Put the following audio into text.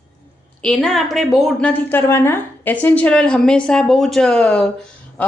એના આપણે બહુ જ નથી કરવાના. એસેન્શિયલ ઓઇલ હંમેશા બહુ જ.